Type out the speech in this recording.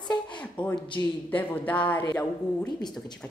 Oggi devo dare gli auguri, visto che ci facciamo.